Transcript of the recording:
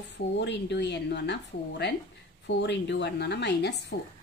4 into n എന്ന് പറഞ്ഞാൽ 4n, 4 into 1 എന്ന് പറഞ്ഞാൽ -4.